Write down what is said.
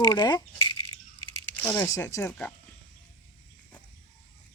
കൂടെ കുറേശ്ശെ ചേർക്കാം.